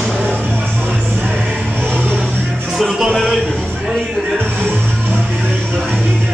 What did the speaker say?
Se do toho nevejdu.